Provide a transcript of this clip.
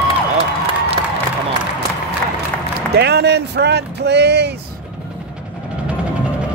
Oh, come on. Down in front, please.